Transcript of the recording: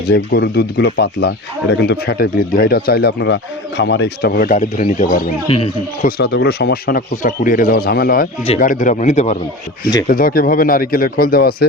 যে গরুর দুধগুলো পাতলা, এটা কিন্তু ফ্যাটে বৃদ্ধি হয়। এটা চাইলে আপনারা খামারে এক্সট্রা ভাবে গাড়ি ধরে নিতে পারবেন। খুচরা তো ওগুলো সমস্যা না, খুচরা কুরিয়ারে যাওয়া ঝামেলা হয়, গাড়ি ধরে আপনারা নিতে পারবেন। তো যাক, এভাবে নারিকেলের খোল দেওয়া আছে।